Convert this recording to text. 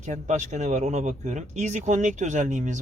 Başka ne var ona bakıyorum. Easy Connect özelliğimiz.